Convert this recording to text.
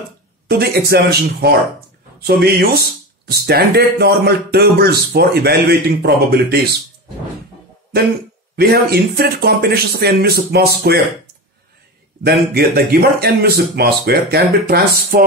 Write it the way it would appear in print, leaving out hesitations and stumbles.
To the examination hall. So we use standard normal tables for evaluating probabilities. Then we have infinite combinations of n mu sigma square. Then the given n mu sigma square can be transformed.